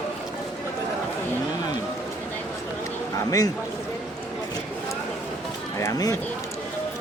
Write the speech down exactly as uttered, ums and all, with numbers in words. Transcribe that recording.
Mm. Amin. Ayami.